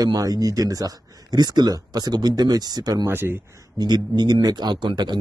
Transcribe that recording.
Yi ñuy jënd sax risque la, parce que bu ñu demee ci supermarché yi, ñu ngi nekk en contact ak.